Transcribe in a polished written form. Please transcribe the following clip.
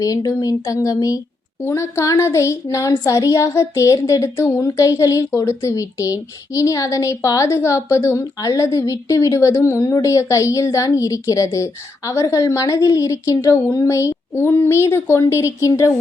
வேண்டும் என் தங்கமே. உனக்கானதை நான் சரியாக தேர்ந்தெடுத்து உன் கைகளில் கொடுத்து விட்டேன். இனி அதனை பாதுகாப்பதும் அல்லது விட்டுவிடுவதும் உன்னுடைய கையில்தான் இருக்கிறது. அவர்கள் மனதில் இருக்கின்ற உண்மை, உன் மீது கொண்டிருக்கின்ற.